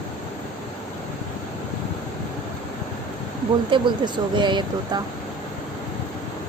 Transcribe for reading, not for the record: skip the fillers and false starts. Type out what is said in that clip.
बोलते बोलते सो गया ये तोता।